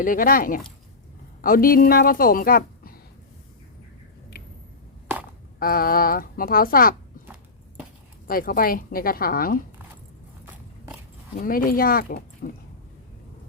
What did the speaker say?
เลยก็ได้เนี่ย เอาดินมาผสมกับ มะพร้าวสับ ใส่เข้าไปในกระถาง มันไม่ได้ยากหรอก